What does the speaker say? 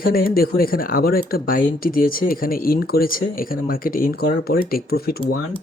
এখানে দেখুন, এখানে আবারও একটা বাই এন্ট্রি দিয়েছে, এখানে ইন করেছে। এখানে মার্কেট ইন করার পরে টেক প্রফিট 1।